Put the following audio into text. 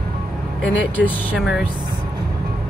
And it just shimmers.